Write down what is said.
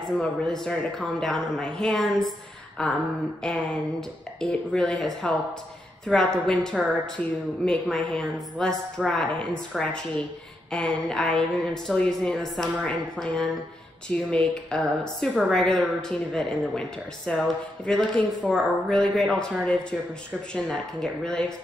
Eczema really started to calm down on my hands, and it really has helped throughout the winter to make my hands less dry and scratchy. And I even am still using it in the summer and plan to make a super regular routine of it in the winter. So if you're looking for a really great alternative to a prescription that can get really